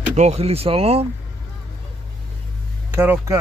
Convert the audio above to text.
Дохили салон коробка.